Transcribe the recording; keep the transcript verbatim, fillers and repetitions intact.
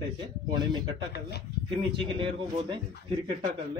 ऐसे कोने में इकट्ठा कर लें, फिर नीचे की लेयर को बो दें, फिर इकट्ठा कर लें।